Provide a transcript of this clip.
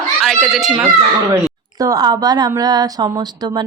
আর একটা জেঠিমা। তো আবার আমরা সমস্ত মানে।